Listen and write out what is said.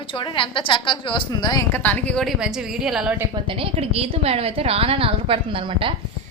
చూడండి ఎంత చక్కగా చూస్తుందో. ఇంకా తనకి కూడా ఈ మధ్య వీడియోలు అలవాటు అయిపోతాయి. ఇక్కడ గీతు మేడం అయితే రానని అలరపడుతుంది అనమాట.